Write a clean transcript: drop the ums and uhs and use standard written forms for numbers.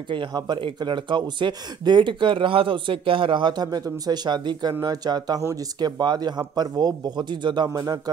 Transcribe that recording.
कि यहाँ पर एक लड़का उसे डेट कर रहा था, उसे कह रहा था मैं तुमसे शादी करना चाहता हूँ, जिसके बाद यहाँ पर वो बहुत ही ज़्यादा मना कर।